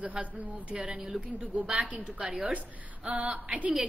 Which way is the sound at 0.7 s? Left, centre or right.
Centre.